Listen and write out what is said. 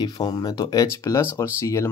Form में, तो H plus और Cl।